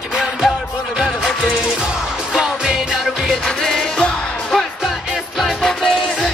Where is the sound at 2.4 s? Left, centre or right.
Centre.